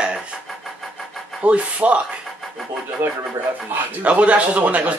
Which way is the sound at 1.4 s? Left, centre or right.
Right.